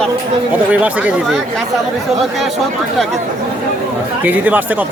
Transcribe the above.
কত করে বাড়ছে কেজিতে? কাঁচামরিচ হলো 70 টাকা কেজি। কেজিতে বাড়ছে কত?